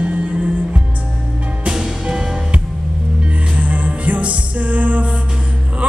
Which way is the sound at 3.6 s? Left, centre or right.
Right.